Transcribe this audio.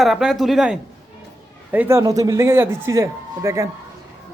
আপনাকে তুলি নাই, এই তো নতুন বিল্ডিংয়ে যা দিচ্ছি যে দেখেন।